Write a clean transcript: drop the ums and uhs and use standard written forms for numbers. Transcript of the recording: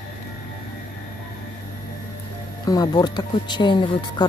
Набор такой чайный вот в